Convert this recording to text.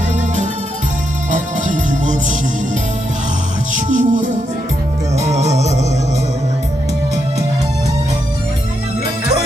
아낌없이 다 주었다.